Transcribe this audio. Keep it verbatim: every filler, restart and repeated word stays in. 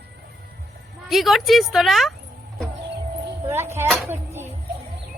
কি করছিস তোরা? তোরা খেলা করছি।